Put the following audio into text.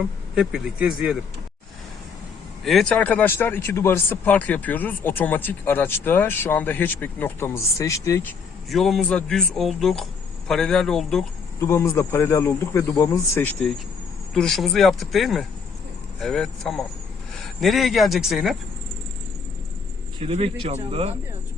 Hep birlikte izleyelim. Evet arkadaşlar, iki duba arası park yapıyoruz. Otomatik araçta şu anda hatchback noktamızı seçtik. Yolumuza düz olduk, paralel olduk. Dubamızla paralel olduk ve dubamızı seçtik. Duruşumuzu yaptık, değil mi? Evet, tamam. Nereye gelecek Zeynep? Kelebek camda.